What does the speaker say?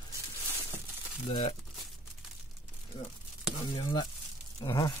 De nem jön le. Aha.